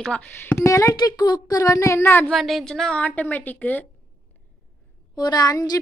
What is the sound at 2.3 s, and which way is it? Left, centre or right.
Speech, centre.